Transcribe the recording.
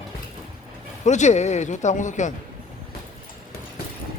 그렇지. 좋다, 홍석현.